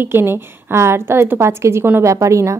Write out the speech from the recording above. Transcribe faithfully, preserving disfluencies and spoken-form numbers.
কেনে, আর তাদের তো পাঁচ কেজি কোনো ব্যাপারই না।